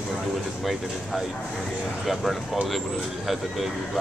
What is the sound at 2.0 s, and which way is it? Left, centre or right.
Speech, centre.